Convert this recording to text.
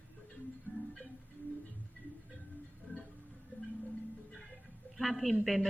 ถ้าพิมพ์เป็น